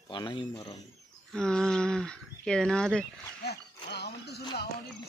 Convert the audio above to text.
பனை மரம். எதனாவது.